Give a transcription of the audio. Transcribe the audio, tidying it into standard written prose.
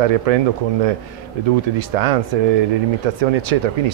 Riaprendo con le dovute distanze, le limitazioni eccetera, quindi.